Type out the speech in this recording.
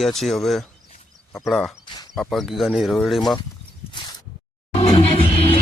ગયા છીએ હવે આપણા આપા ગીગાની રવેડીમાં.